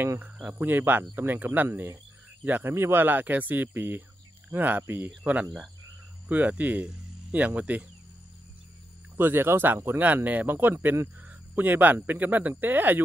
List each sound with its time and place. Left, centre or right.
0.2 s speech: right
9.1 s speech: right